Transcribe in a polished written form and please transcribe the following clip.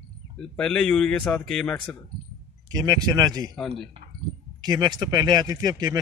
पहले यूरिया के साथ के मैक्स। के मैक्स एनर्जी। हाँ जी। के मैक्स तो पहले आती थी, अब के।